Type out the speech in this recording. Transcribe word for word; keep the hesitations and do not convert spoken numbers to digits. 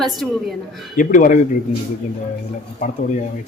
First movie அண்ணா. எப்படி வரவேற்பு இருக்கு உங்களுக்கு இந்த இதில் படத்தோடைய?